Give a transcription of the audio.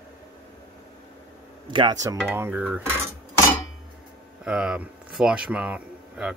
Got some longer flush mount